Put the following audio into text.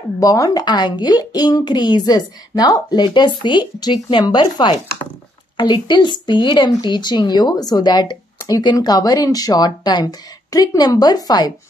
Bond angle increases. Now let us see trick number 5. A little speed I'm teaching you so that you can cover in short time. Trick number 5.